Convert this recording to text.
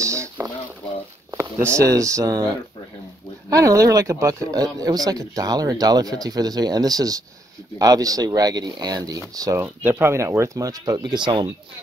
This is, I don't know, they were like a buck. It was like $1, $1.50 for the three. And this is obviously Raggedy Andy. So they're probably not worth much, but we could sell them.